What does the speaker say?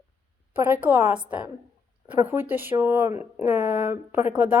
Перекласти. Врахуйте, що перекладач.